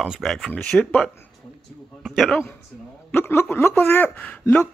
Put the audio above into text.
Bounce back from the shit, but you know, look what's happening. Look.